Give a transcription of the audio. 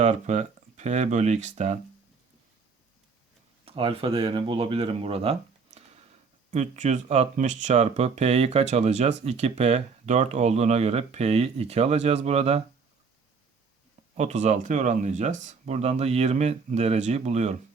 Çarpı P bölü X'ten alfa değerini bulabilirim buradan. 360 çarpı P'yi kaç alacağız? 2P 4 olduğuna göre P'yi 2 alacağız burada. 36'yı oranlayacağız. Buradan da 20 dereceyi buluyorum.